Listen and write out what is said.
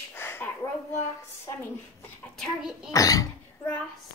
At Roblox, I mean, at Target and Ross.